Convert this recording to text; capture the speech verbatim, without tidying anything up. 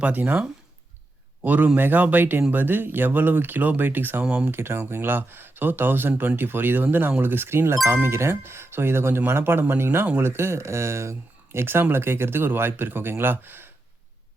பார்த்தீங்கன்னா ஒரு மெகாபைட் என்பது எவ்வளவு கிலோபைட்டுக்கு சமமாகும்னு கேட்டாங்க, ஓகேங்களா? So thousand twenty four. இது வந்து நான் உங்களுக்கு ஸ்க்ரீனில் காமிக்கிறேன். ஸோ இதை கொஞ்சம் மனப்பாடம் பண்ணிங்கன்னா உங்களுக்கு எக்ஸாமில் கேட்குறதுக்கு ஒரு வாய்ப்பு இருக்குது, ஓகேங்களா?